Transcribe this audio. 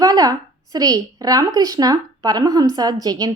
ఇవాళ శ్రీ రామకృష్ణ పరమహంస జయంతి.